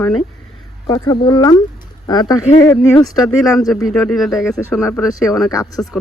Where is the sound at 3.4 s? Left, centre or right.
Centre.